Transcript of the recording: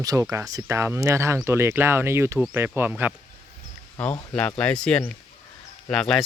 โชคกะสิตามแนวทางตัวเลขลาวใน YouTube ไปพร้อมครับ เอาหลากหลายเซียน หลากหลาย